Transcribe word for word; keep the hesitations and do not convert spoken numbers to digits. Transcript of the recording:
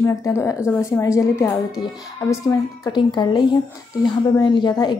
में रखते हैं तो ज़बरदस्ती हमारी जेली तैयार होती है। अब इसकी मैंने कटिंग कर ली है। तो यहाँ पर मैंने लिया था एक।